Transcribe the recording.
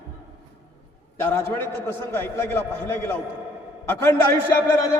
त्या राजवाड्यात तो प्रसंग ऐकला गेला, पाहिला गेला होता. अखंड आयुष्य आपल्या राजा.